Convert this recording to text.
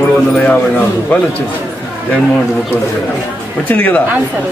354 రూపాయలు వచ్చింది జగన్మోహన్ రెడ్డి ముఖ్యమంత్రి గారు వచ్చింది కదా.